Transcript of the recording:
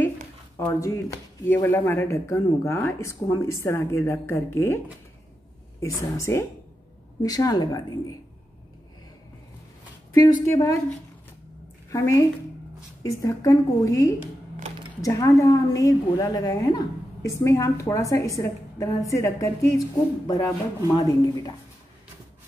और जी ये वाला हमारा ढक्कन होगा, इसको हम इस तरह के रख करके इस तरह से निशान लगा देंगे। फिर उसके बाद हमें इस ढक्कन को ही जहाँ जहाँ हमने ये गोला लगाया है ना, इसमें हम थोड़ा सा इस तरह से रख करके इसको बराबर घुमा देंगे बेटा।